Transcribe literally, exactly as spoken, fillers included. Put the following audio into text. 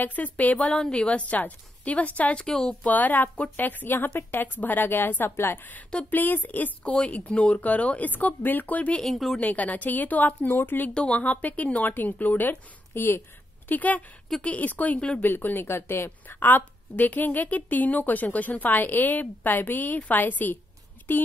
Tax is payable on reverse charge. Reverse charge के ऊपर आपको टैक्स, यहाँ पे टैक्स भरा गया है सप्लाई, तो प्लीज इसको इग्नोर करो, इसको बिल्कुल भी इंक्लूड नहीं करना चाहिए। तो आप नोट लिख दो वहां पे कि not included ये, ठीक है, क्योंकि इसको इंक्लूड बिल्कुल नहीं करते हैं। आप देखेंगे कि तीनों question, question five A, five B, five C, तीन।